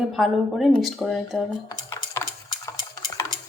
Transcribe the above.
ভালো করে মিক্সড করে নিতে হবে।